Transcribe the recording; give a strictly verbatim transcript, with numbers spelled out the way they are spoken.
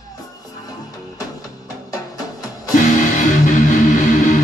(no speech)